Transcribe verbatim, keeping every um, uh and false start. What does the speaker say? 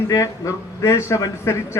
നിർദ്ദേശമനുസരിച്ച്.